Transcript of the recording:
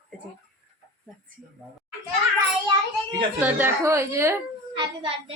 এই যে রাখছি। ঠিক আছে। তো দেখো এই যে। Happy birthday.